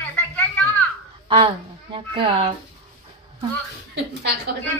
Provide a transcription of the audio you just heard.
Ờ, nhớ cơ.